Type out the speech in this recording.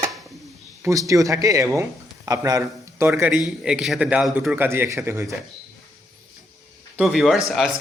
পুষ্টিও থাকে এবং আপনার তরকারি একই সাথে ডাল দুটোর কাজই একসাথে হয়ে যায়। তো ভিউয়ার্স, আজকে।